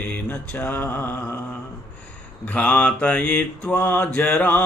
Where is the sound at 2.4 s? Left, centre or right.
Centre.